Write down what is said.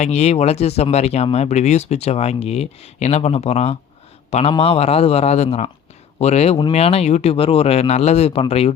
வாங்கி உழைச்சி சம்பாதிக்காமல் இப்படி வியூஸ் பிச்சை வாங்கி என்ன பண்ண போகிறான்? பணமாக வராது வராதுங்கிறான். ஒரு உண்மையான யூடியூபர், ஒரு நல்லது பண்ணுற.